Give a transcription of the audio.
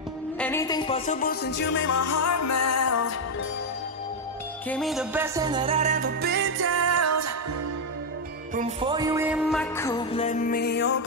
Anything's possible since you made my heart melt. Gave me the best hand that I'd ever been dealt. Room for you in my coupe, let me open.